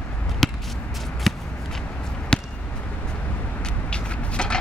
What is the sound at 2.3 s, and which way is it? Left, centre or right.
Basketball bounce, centre.